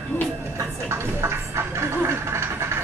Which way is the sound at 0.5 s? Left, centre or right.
Right.